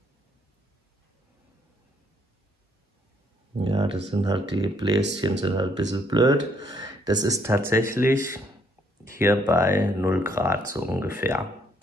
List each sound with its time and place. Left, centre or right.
3.5 s speech: centre